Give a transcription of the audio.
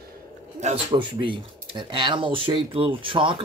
That's supposed to be an animal-shaped little chocolate.